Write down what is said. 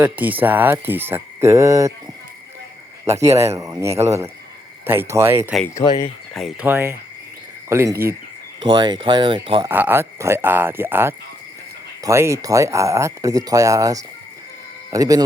ที่สาที่สเกิร์ต หลักที่อะไรเหรอเนี่ยเขาเรียกว่าไถ่ถอยไถ่ถอยไถ่ถอย เขาเล่นที่ถอยถอยเลยถอยอาร์ถอยอาที่อาร์ ถอยถอยอาร์อะไรคือถอยอาร์ ที่เป็น